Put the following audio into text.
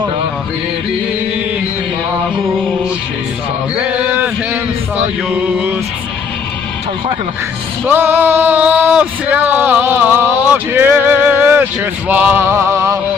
Великий могучий Советский Союз。唱快了。 Славься Отечество.